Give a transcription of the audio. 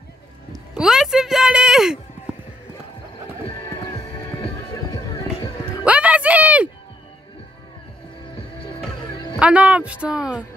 Ouais, c'est bien, allez. Ouais, vas-y. Ah non, putain.